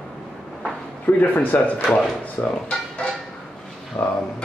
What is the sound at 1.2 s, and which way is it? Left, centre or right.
Speech, left.